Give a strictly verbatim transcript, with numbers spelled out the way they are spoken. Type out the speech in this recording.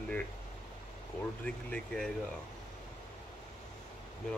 ले cold drink लेके आएगा। मेरा।